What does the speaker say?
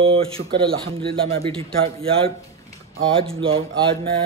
शुक्र अल्हम्दुलिल्लाह मैं भी ठीक ठाक। यार आज मैं।